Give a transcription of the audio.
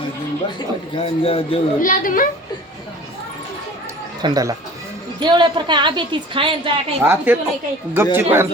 थंडाला। देवळे पर काय आबे तीच खायन जाय काही। आते नाही काही। गपची।